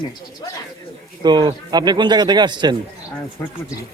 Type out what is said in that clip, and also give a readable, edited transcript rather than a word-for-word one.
তো আপনি কোন জায়গা থেকে আসছেন? ফরিদপুর থেকে।